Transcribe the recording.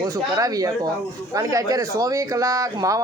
ઓછું કરાવી શકો, કારણ કે અત્યારે 24 કલાક માવા.